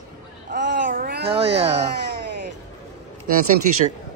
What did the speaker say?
All right. Hell yeah. Then same t-shirt.